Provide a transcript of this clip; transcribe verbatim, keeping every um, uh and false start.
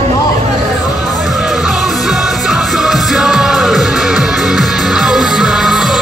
Auswärts asozial! Auswärts!